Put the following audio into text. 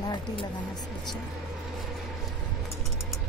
Lati lagana ase.